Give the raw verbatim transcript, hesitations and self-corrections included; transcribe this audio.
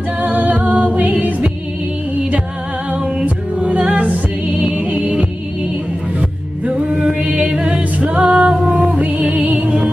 I'll always be down to the sea. The river's flowing.